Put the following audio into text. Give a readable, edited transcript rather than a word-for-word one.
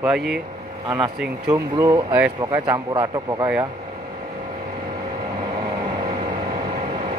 Bayi, ana sing jomblo, pokoknya campur aduk pokoknya ya.